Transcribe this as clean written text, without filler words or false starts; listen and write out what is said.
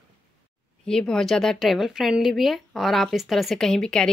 ये बहुत ज़्यादा ट्रैवल फ्रेंडली भी है और आप इस तरह से कहीं भी कैरी।